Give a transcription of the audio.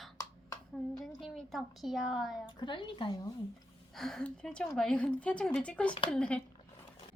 공주님이 더 귀여워요. 그럴 리가요. 표정 봐. 이건 표정도 찍고 싶은데.